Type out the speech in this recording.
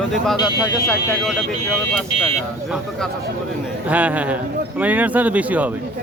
যদি বাজার থাকে 4 টাকা, ওটা বিক্রি হবে 5 টাকা, যেহেতু কাঁচা সুপারি নেই। হ্যাঁ হ্যাঁ হ্যাঁ, মানে এটার স্যার বেশি হবে।